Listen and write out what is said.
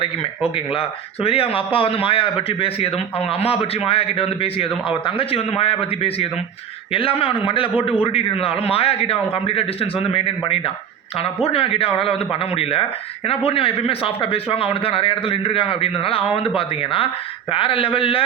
வரைக்குமே, ஓகேங்களா? ஸோ வெளியே அவங்க அப்பா வந்து மாயாவை பற்றி பேசியதும், அவங்க அம்மா பற்றி மாயா கிட்ட வந்து பேசியதும், அவ தங்கச்சி வந்து மாயா பற்றி பேசியதும் எல்லாமே அவனுக்கு மண்டையில போட்டு உருட்டிட்டு இருந்தாலும் மாயா கிட்ட அவன் கம்ப்ளீட்டாக டிஸ்டன்ஸ் வந்து மெயின்டைன் பண்ணிட்டான். ஆனால் பூர்ணிமா கிட்ட அவனால் வந்து பண்ண முடியல. ஏன்னா பூர்ணிமா எப்பயுமே சாஃப்டாக பேசுவாங்க, அவனுக்காக நிறைய இடத்துல நின்றுருக்காங்க அப்படின்றதுனால அவன் வந்து பார்த்தீங்கன்னா வேற லெவலில்.